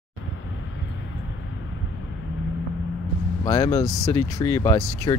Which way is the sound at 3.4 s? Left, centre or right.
Centre.